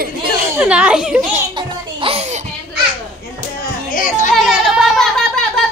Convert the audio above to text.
Nah, Nih, Andrew nih. Ya, terakhir.